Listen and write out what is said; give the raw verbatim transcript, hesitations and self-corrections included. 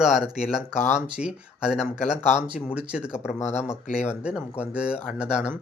ஆரத்தி எல்லாம் காமிச்சு, அது நமக்கெல்லாம் காமிச்சு முடிச்சதுக்கப்புறமா தான் மக்களே வந்து நமக்கு வந்து அன்னதானம்.